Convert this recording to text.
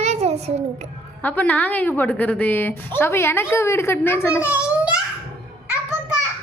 ஜஸ்வினுக்கு. அப்போ நாங்கள் எங்கே படுக்கிறது? அப்போ எனக்கு வீடு கட்டணும்னு சொன்ன.